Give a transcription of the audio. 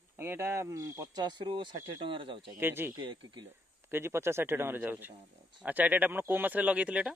ଆଜ୍ଞା, ଏଇଟା 50ରୁ 60 ଟଙ୍କାରେ ଯାଉଛି ଆଜ୍ଞା। KG? 1 kilo. KG 50-60 ଟଙ୍କାରେ ଯାଉଛି। 60 ଟଙ୍କାରେ ଯାଉଛି। ଆଚ୍ଛା, ଏଇଟା ଆପଣ କୋଉ ମାସରେ ଲଗେଇଥିଲେ ଏଇଟା?